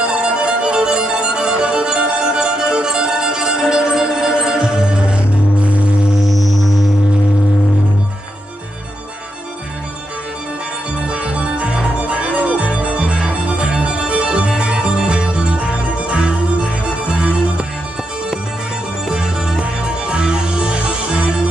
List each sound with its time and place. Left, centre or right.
0.0 s violin: centre
11.0 s music: right
19.0 s music: centre